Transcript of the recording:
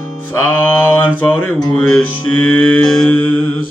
44 wishes.